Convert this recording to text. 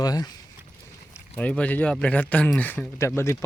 તો એ પછી જો આપણે રતન ત્યાં બધી.